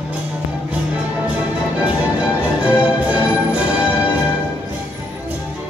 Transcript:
(no speech)